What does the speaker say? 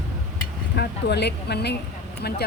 ถ้าตัวเล็กมันไม่ มันจะ